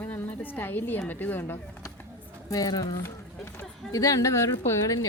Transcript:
നന്നായിട്ട് സ്റ്റൈൽ ചെയ്യാൻ പറ്റും. ഇത് കണ്ടോ, വേറെ ഒരെണ്ണം. ഇതുണ്ട്, വേറൊരു പേളിന്റെ.